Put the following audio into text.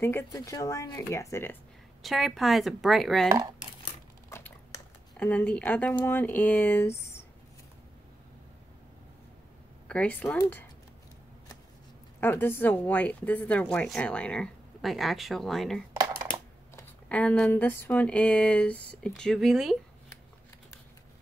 Think it's a gel liner. Yes, it is. Cherry Pie is a bright red. And then the other one is Graceland. Oh, this is a white, this is their white eyeliner, like actual liner. And then this one is Jubilee.